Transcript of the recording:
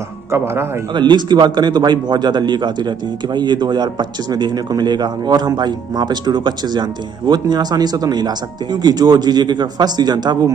कब आ रहा है। अगर लीक्स की बात करें तो भाई बहुत ज्यादा लीक आती रहती है कि भाई ये 2025 में देखने को मिलेगा हमें, और हम भाई मापा स्टूडियो को अच्छे से जानते हैं, वो इतनी आसानी से तो नहीं ला सकते, क्योंकि जो जीजेके का फर्स्ट सीजन था वो।